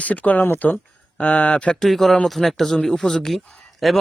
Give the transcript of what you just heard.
করার মতন, ফ্যাক্টরি করার মতন একটা জমি উপযোগী। এবং